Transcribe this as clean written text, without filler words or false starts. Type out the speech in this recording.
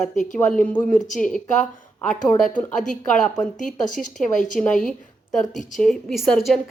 जाते किंवा लिंबू मिरची एका आठवड्यातून अधिक काळ आपण ती तशीच ठेवायची नाही, तर तिचे विसर्जन.